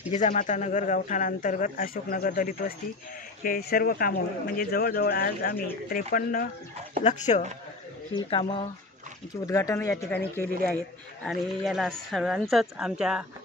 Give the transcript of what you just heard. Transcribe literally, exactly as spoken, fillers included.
जिजामाता नगर गावठाण अंतर्गत अशोकनगर दलित वस्ती हे सर्व कामं म्हणजे जवळजवळ आज आम्ही त्रेपन्न लक्ष ही कामं उद्घाटन या ठिकाणी केलेली आहेत आणि याला सर्वांचंच आमच्या.